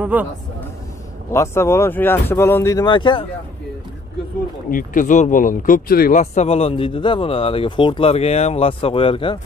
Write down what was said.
Bu? Lassa balon shu yaxshi balon deydimi aka? Yukka zo'r balon. Yukka zo'r balon. Ko'pchilik Lassa balon deydi-da buni, haligi Fordlarga ham Lassa qo'yar ekan.